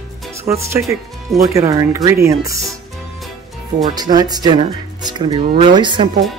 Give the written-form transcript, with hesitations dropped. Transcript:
So let's take a look at our ingredients for tonight's dinner. It's going to be really simple.